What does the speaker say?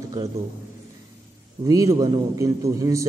कर दो। वीर बनो किंतु हिंसा।